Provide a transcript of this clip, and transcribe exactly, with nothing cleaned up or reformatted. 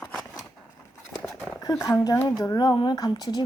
그 광경에 놀라움을 감추지.